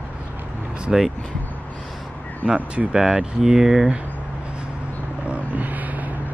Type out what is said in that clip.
It's like not too bad here.